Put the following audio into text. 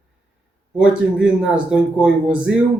Потім він нас з донькою возив.